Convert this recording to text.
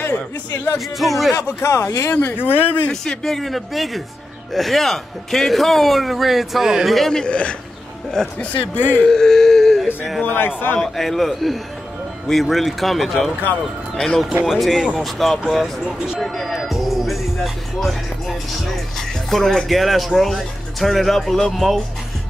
This shit lucky than a leprechaun, you hear me? You hear me? This shit bigger than the biggest. Yeah. King Kong wanted the red tone, you hear me? This shit big. This shit going like Sonic. Hey, look. We really coming, Joe. Ain't no quarantine gonna stop us. Put on a gas roll, turn it up a little more.